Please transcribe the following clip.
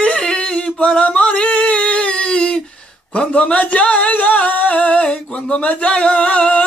Para morir, cuando me llegue, cuando me llegue.